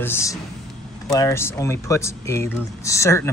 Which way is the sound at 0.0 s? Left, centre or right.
Centre.